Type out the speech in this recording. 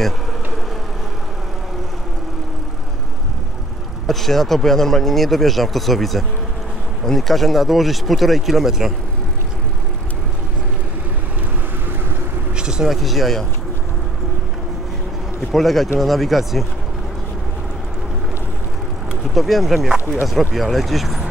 Patrzcie na to, bo ja normalnie nie dowierzam w to, co widzę. On mi każe nadłożyć 1,5 kilometra. Jeszcze są jakieś jaja. I polegaj tu na nawigacji. Tu to wiem, że mnie w chuja zrobi, ale gdzieś.